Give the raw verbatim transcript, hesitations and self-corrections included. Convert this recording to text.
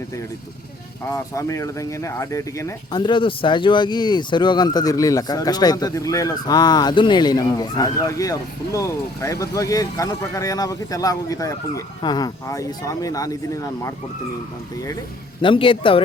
ಅಂತ ಹೇಳಿತ್ತು. ಆ ಸ್ವಾಮಿ ಹೇಳ್ದಂಗೆನೆ ಆ ಡೇಟ್ಗೆನೆ. ಅಂದರೆ ಅದು ಸಹಜವಾಗಿ ಸರಿ ಹೋಗೋಂಥದ್ದು ಇರಲಿಲ್ಲ, ಕಷ್ಟ ಇತ್ತು. ಇರಲೇ ಇಲ್ಲ ಸರ್. ಹಾಂ, ಅದನ್ನ ಹೇಳಿ ನಮಗೆ. ಸಹಜವಾಗಿ ಅವ್ರು ಫುಲ್ಲು ಕ್ರಯಬದ್ಧವಾಗಿ ಕಾನೂನು ಪ್ರಕಾರ ಏನಾಗಬೇಕಿತ್ತು ಎಲ್ಲ ಆಗೋಗಿತ್ತ ಅಪ್ಪಂಗೆ. ಹಾಂ ಹಾಂ ಆ ಈ ಸ್ವಾಮಿ ನಾನು ಇದ್ದೀನಿ, ನಾನು ಮಾಡ್ಕೊಡ್ತೀನಿ ಅಂತ ಅಂತ ಹೇಳಿ. ನಂಬಿಕೆ ಇತ್ತು ಅವ್ರು.